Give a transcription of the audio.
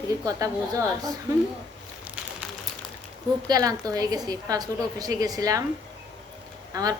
কথা বুঝস? খুব ক্লান্ত হয়ে গেছি। পাসপোর্ট অফিসে গেছিলাম, আমার।